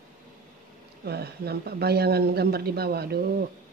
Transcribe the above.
Wah, nampak bayangan gambar di bawah. Aduh.